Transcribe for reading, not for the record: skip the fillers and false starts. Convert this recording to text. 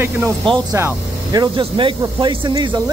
Taking those bolts out. It'll just make replacing these a little.